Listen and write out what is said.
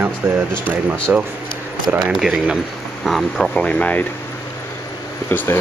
Mounts there I just made myself, but I am getting them properly made because they're